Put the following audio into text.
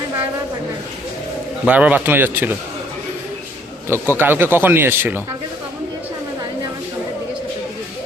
বারবার বাথরুমে যাচ্ছিল। তো কালকে কখন নিয়ে এসেছিল? কালকে তো কখন নিয়ে এসে আমরা জানি না, আমরা সন্ধ্যের দিকে 7টার দিকে।